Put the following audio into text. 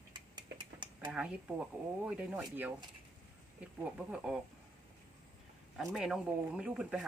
ไปหาเห็ดปวกโอ้ยได้หน่อยเดียว เห็ดปวกไม่ค่อยออก อันแม่น้องโบไม่รู้เพิ่นไปหา